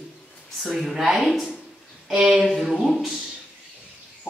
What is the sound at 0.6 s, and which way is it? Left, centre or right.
A woman's voice, centre.